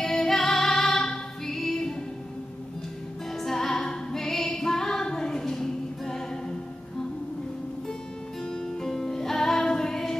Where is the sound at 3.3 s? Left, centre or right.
Centre.